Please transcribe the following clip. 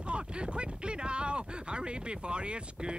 Quickly now! Hurry before he escapes.